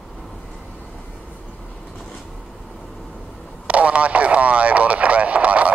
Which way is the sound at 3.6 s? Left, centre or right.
Right.